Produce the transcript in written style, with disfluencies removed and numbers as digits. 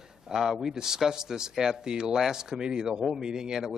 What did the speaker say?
We discussed this at the last committee of the whole meeting, and it